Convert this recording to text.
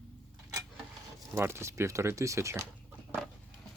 Вартість 1500.